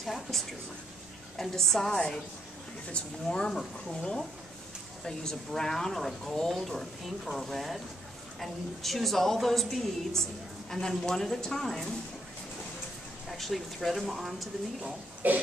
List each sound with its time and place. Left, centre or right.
0.0 s speech: centre
1.4 s speech: centre
13.3 s speech: centre
15.2 s burping: right